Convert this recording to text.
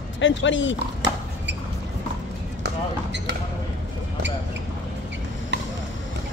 10-20.